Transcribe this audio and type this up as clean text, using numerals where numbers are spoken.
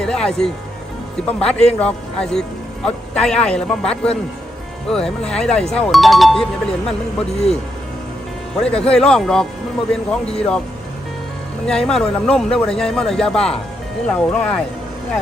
ได้อ้ายสิบำบัดเองดอกอ้ายสิเอาใจอ้ายแหละบำบัดเพิ่น เออให้มันหายได้เศร้ายาเสพติดอย่าไปเล่นมันมันบ่ดี บ่ได้ก็เคยลองดอก มันบ่เป็นของดีดอก มันใหญ่มาโดยน้ำนมเด้อบ่ได้ใหญ่มาโดยยาบ้านี่เหล้าเนาะอ้าย